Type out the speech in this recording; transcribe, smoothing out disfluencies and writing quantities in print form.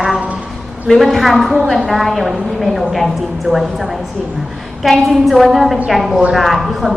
หรือมันทานคู่กันได้อย่างวันนี้มีเมนูแกงจีนจวนที่จะมาให้ชิมอะแกงจีนจวนเนี่ยมันเป็นแกงโบราณที่คน